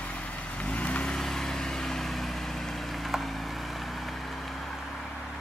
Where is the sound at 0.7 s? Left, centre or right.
Left.